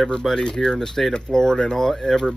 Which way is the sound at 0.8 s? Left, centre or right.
Centre.